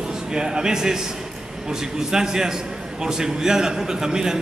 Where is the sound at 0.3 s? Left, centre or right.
Centre.